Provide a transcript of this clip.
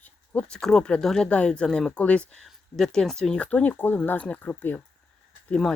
Хлопці кроплять, доглядають за ними. Колись в дитинстві ніхто ніколи в нас не кропив. Кліматіс.